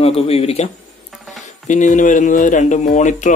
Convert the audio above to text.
നമുക്ക് വിവരിക്കാം. പിന്നെ ഇതിന് വരുന്നത് രണ്ട് മോണിറ്റർ.